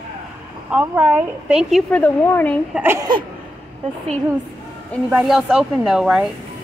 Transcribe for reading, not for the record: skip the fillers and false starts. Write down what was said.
All right. Thank you for the warning. Let's see who's anybody else open though, right?